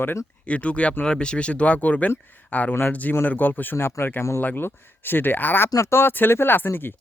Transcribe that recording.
করেন, এটুকুই আপনারা বেশি বেশি দোয়া করবেন। আর ওনার জীবনের গল্প শুনে আপনার কেমন লাগলো সেটাই। আর আপনার তো ছেলে পেলে আছে নাকি?